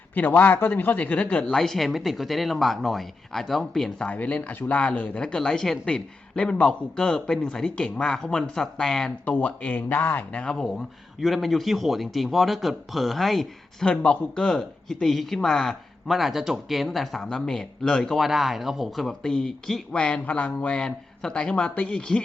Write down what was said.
เพียงแต่ว่าก็จะมีข้อเสียคือถ้าเกิด ride chain ไม่ติดก็จะเล่นลำบากหน่อย อาจจะต้องเปลี่ยนสายไปเล่นอาชูล่าเลย แต่ถ้าเกิด ride chain ติดเล่นเป็นบอลคูเกอร์เป็นหนึ่งสายที่เก่งมาก เพราะมัน stand ตัวเองได้นะครับผมยุคนั้นเป็นยุคที่โหดจริงๆ เพราะถ้าเกิดเผลอให้ turn บอลคูเกอร์ฮิตีฮิตขึ้นมา มันอาจจะจบเกมตั้งแต่3 damage เลยก็ว่าได้นะครับผมเคยแบบตีคิ van พลัง van stand ขึ้นมาตีอีกคิ